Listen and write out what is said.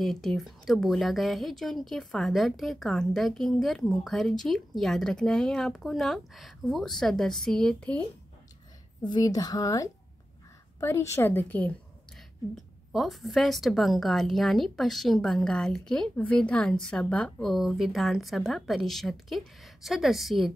तो बोला गया है जो उनके फादर थे कामदा किंकर मुखर्जी, याद रखना है आपको नाम, वो सदस्य थे विधान परिषद के ऑफ वेस्ट बंगाल, यानी पश्चिम बंगाल के विधानसभा परिषद के सदस्य।